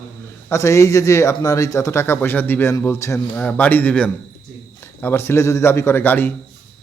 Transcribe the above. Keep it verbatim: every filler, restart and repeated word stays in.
আচ্ছা, এই যে যে আপনার এই এত টাকা পয়সা দিবেন বলছেন, আহ, বাড়ি দিবেন, আবার ছেলে যদি দাবি করে গাড়ি।